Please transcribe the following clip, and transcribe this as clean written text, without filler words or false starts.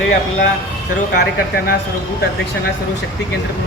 आपल्याला सर्व कार्यकर्त्यांना, सर्व बूथ अध्यक्षांना, सर्व शक्ती केंद्र.